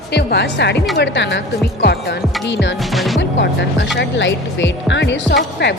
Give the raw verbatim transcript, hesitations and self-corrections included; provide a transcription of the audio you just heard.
तेव्हा साडी निवडताना तुम्ही कॉटन, लिनन, मलमल कॉटन अशा लाईट वेट आणि सॉफ्ट फॅब्रिक.